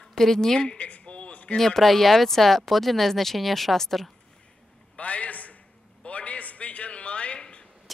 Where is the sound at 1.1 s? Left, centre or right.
Left.